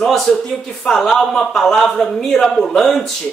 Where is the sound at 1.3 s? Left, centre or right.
Centre.